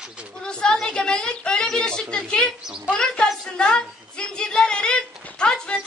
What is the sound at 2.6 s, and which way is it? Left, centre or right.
Speech, centre.